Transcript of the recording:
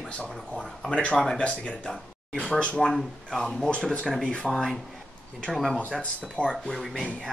Myself in a corner. I'm gonna try my best to get it done. Your first one, most of it's gonna be fine. The internal memos, that's the part where we may have.